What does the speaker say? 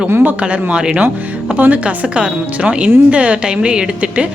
ரொம்ப கலர் மாறிடும். அப்போ வந்து கசக்க ஆரம்பிச்சிடும். இந்த டைம்லேயே எடுத்துட்டு.